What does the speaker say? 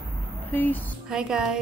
Peace. Hi guys.